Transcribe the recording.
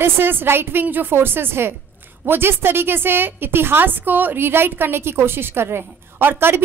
RSS right wing जो forces है वो जिस तरीके से इतिहास को रीराइट करने की कोशिश कर रहे हैं और कर भी।